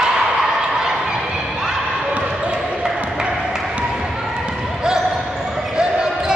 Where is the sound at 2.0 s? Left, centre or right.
Right.